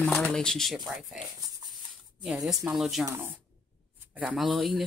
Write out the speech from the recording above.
My relationship right fast. Yeah, this is my little journal. I got my little